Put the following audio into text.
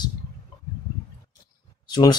Students.